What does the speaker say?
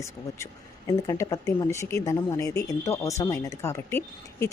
చేసుకోవచ్చు. ఎందుకంటే ప్రతి మనిషికి ధనము అనేది ఎంతో అవసరమైనది కాబట్టి ఈ.